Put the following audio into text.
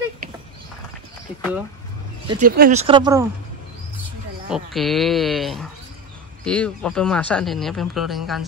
Iku. Jadi wis kerep, Bro. Oke. Iki apa masak dene apa bloreng.